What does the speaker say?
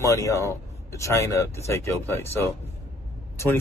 Money on to train up to take your place. So 20.